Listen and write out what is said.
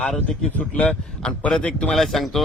देखील सुटलं. आणि परत एक तुम्हाला सांगतो.